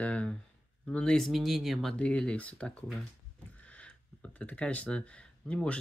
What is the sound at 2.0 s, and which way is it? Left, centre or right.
Speech, centre.